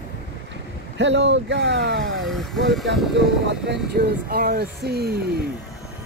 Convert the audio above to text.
Hello guys, welcome to Adventures RC.